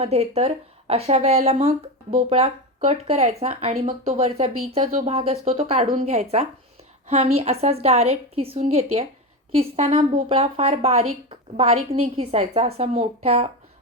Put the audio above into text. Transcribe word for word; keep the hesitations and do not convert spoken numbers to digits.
तर अशा वेळेला मग भोपळा कट करायचा आणि मग तो वरचा बीचा जो भाग असतो तो काढून घ्यायचा. हा मी असाच डायरेक्ट खिसून घेते. खिसताना भोपळा फार बारीक बारीक नाही खिसायचा, असा मोठ्या.